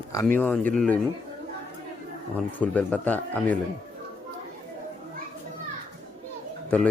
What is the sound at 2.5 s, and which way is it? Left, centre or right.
A man's voice, centre.